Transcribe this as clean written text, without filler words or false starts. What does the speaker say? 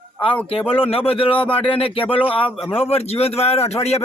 આ કેબલો ન બદલવા માટે અને કેબલો આ હમણાં પર જીવંત વાયર અઠવાડિયા.